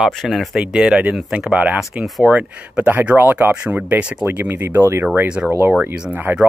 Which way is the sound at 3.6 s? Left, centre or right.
Centre.